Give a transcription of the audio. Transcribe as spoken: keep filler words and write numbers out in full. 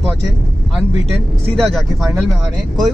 पहुंचे अनबीटन, सीधा जाके फाइनल में हारे। कोई।